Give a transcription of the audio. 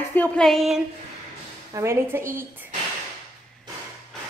Still playing. I'm ready to eat.